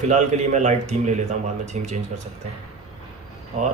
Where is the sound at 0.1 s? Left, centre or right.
Right.